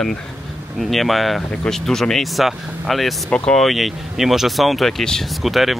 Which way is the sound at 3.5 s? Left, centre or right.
Centre.